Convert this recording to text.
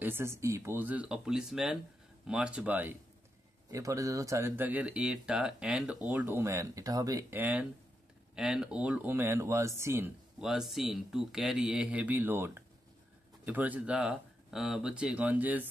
S S E, poses of policeman march by. এরপরে দেখো চারের দাগের এটা an old woman, এটা হবে an old woman was seen to carry a heavy load. এরপর হচ্ছে দা বলছে গঞ্জেস।